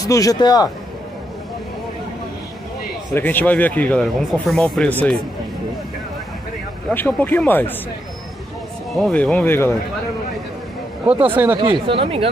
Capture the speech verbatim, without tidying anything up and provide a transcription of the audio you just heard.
Do G T A. Será que a gente vai ver aqui, galera? Vamos confirmar o preço aí. Eu acho que é um pouquinho mais. Vamos ver, vamos ver, galera. Quanto tá saindo aqui? Se eu não me engano,